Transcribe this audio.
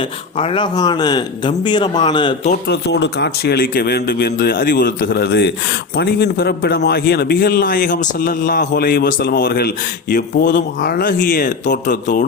அழகான கம்பீரமான தோற்றத்தோடு காட்சியளிக்க வேண்டும் என்று அறிவுறுத்துகிறது. பணிவின் பிறப்பிடமாகிய நபிகள் நாயகம் ஸல்லல்லாஹு அலைஹி வஸல்லம் அவர்கள் எப்போதும் அழகிய தோற்றத்தோடு